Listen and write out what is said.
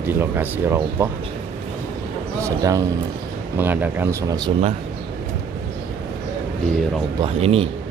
Di lokasi Raudhah sedang mengadakan sholat sunnah di Raudhah ini.